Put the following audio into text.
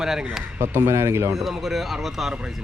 19,000 kilometre. 19,000 kilometre. നമുക്കൊരു 66 price.